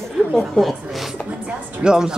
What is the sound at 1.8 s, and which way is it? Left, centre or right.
Speech, centre.